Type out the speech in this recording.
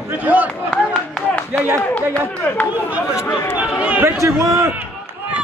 Yeah. Reggie work!